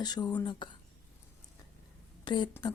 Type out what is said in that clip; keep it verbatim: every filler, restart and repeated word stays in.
होऊ नका. प्रयत्न.